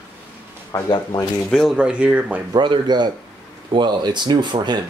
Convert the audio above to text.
I got my new build right here. My brother got, well, it's new for him.